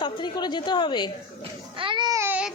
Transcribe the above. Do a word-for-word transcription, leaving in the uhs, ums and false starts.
তাড়াতাড়ি করে যেতে হবে। আরে।